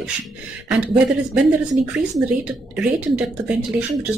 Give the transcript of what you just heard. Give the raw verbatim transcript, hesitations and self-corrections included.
And where there is, when there is an increase in the rate, rate and depth of ventilation, which is